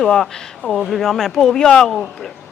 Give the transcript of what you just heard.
ဆိုတော့ဟိုဘယ်လိုပြောမလဲပို့ပြီးတော့ဟို။